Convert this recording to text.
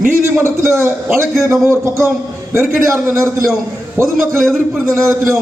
நீதிமன்றத்தில் வழக்கு நம்ம ஒரு பக்கம் நெருக்கடியாக இருந்த நேரத்திலும் பொதுமக்கள் எதிர்ப்பு இருந்த நேரத்திலும்.